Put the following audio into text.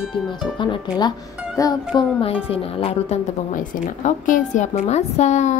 Dimasukkan adalah tepung maizena, larutan tepung maizena. Oke, siap memasak.